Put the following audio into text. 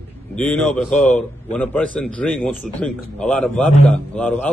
Do you know, Bechor, when a person wants to drink a lot of vodka, a lot of